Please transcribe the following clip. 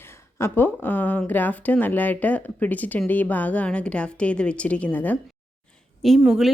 അപ്പോൾ ഗ്രാഫ്റ്റ് നല്ലതായിട്ട് പിടിച്ചിട്ടുണ്ട്. ഈ ഭാഗമാണ് ഗ്രാഫ്റ്റ് ചെയ്ത് വെച്ചിരിക്കുന്നത്. ഈ മുകളിൽ.